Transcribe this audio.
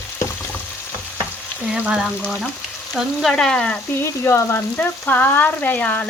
வதங்கணும். எங்களோட வீடியோ வந்து பார்வையாளர்.